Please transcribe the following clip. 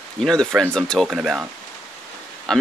You know the friends I'm talking about. I'm